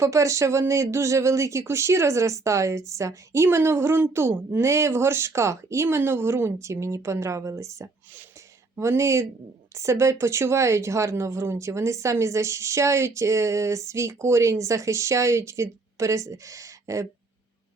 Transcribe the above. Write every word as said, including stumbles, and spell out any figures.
По-перше, вони дуже великі кущі розростаються, именно в ґрунту, не в горшках, именно в ґрунті мені понравилися. Вони себе почувають гарно в ґрунті, вони самі захищають е, свій корінь, захищають від перес... е,